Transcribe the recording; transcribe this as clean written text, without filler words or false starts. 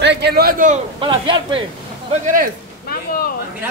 Es que no ando para hacer, pues. ¿No querés? Vamos.